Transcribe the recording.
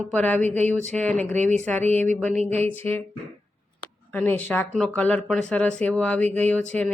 ઉપર આવી ગયું છે અને ગ્રેવી સારી એવી બની ગઈ છે અને શાકનો કલર પણ સરસ એવો આવી ગયો છે.